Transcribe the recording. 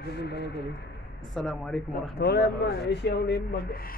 አሰላሙ አለይኩም ወረህመቱላሂ። Tole, amma ishee.